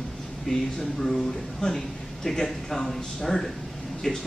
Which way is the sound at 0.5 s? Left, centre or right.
Centre.